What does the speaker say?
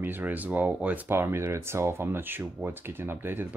Meter as well, or it's power meter itself. I'm not sure what's getting updated, but